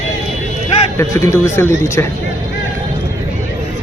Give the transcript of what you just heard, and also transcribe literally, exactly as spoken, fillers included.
Referee কিন্তু whistle দিয়ে দিচ্ছে।